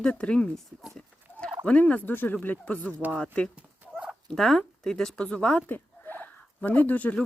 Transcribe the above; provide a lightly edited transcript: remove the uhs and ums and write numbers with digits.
3 місяці. Вони в нас дуже люблять позувати. Да? Ти йдеш позувати? Вони дуже люблять.